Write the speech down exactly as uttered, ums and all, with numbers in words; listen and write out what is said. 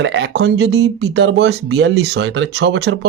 তাহলে এখন যদি পিতার বয়স বিয়াল্লিশ হয়, তাহলে ছ বছর পর।